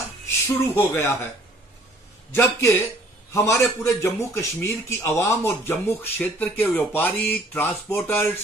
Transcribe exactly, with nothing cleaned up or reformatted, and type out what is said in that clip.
शुरू हो गया है, जबकि हमारे पूरे जम्मू कश्मीर की आवाम और जम्मू क्षेत्र के व्यापारी, ट्रांसपोर्टर्स।